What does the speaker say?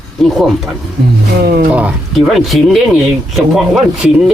นี่ความฝัน อ๋อ ที่วันศีลเด้นี่ เฉพาะวันศีลเด